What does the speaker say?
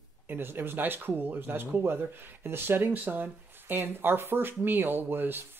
And it was nice, cool. It was nice, cool weather. And the setting sun. And our first meal was